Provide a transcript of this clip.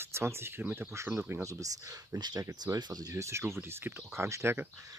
20 Kilometer pro Stunde bringen, also bis Windstärke 12, also die höchste Stufe, die es gibt, Orkanstärke.